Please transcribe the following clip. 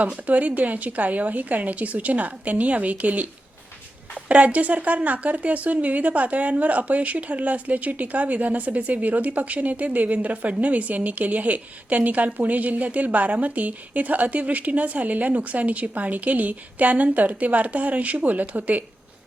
त्वरित देण्याची कार्यवाही करण्याची सूचना त्यांनी यावेळी केली. राज्य सरकार नाकर्ते असून विविध पातळ्यांवर अपयशी ठरलं असल्याची टीका विधानसभेचे विरोधी पक्षनेते देवेंद्र फडणवीस यांनी केली आहे. त्यांनी काल पुणे जिल्ह्यातील बारामती इथं अतिवृष्टीनं झालेल्या नुकसानीची पाहणी केली. त्यानंतर ते वार्ताहरांशी बोलत होते.